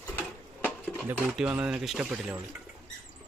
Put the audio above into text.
എന്റെ കൂട്ടി വന്നത് നിനക്ക് ഇഷ്ടപ്പെട്ടില്ല അവള്.